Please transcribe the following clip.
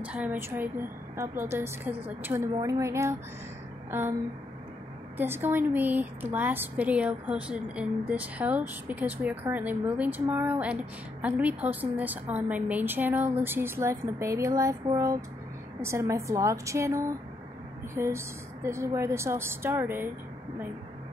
Time I tried to upload this because it's like 2 in the morning right now. This is going to be the last video posted in this house because we are currently moving tomorrow, and I'm going to be posting this on my main channel, Lucy's Life in the Baby Alive World, instead of my vlog channel, because this is where this all started, my